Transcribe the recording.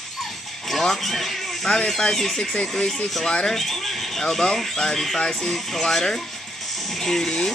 Walk, 5A5C 6A3C collider, elbow, 5B5C collider, 2D.